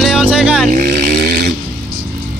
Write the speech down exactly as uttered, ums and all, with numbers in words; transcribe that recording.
Leon second.